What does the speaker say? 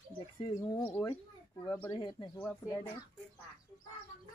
อยากซื้องูโอ้ยกูว่าบ่ได้เฮ็ดให้กูว่าผู้ใดเด้อ